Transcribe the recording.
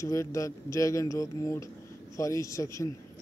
Activate the drag and drop mode for each section.